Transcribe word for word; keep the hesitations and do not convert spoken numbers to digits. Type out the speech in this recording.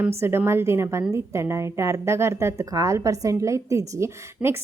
ಮಲ್ದಿನ ಪಂದ್ ಇತ್ತಂಡ ಐಟ್ ಅರ್ಧಗ್ ಅರ್ಧ ಅತ್ತ್ ಕಾಲ್ ಪರ್ಸೆಂಟ್ಲ ಇತ್ತಿಜಿ. ನೆಕ್ಸ್ಟ್.